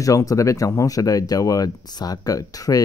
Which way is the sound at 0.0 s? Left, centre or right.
Left.